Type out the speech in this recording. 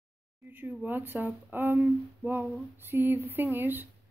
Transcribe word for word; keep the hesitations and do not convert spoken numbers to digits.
YouTube, what's up? Um, well, see, the thing is,